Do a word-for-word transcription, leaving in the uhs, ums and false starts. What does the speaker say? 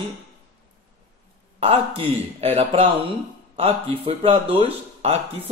Aqui era para um, aqui foi para dois, aqui.